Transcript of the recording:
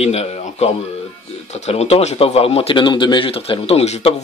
encore très très longtemps, je vais pas pouvoir augmenter le nombre de mes jeux très très longtemps, donc je vais pas pouvoir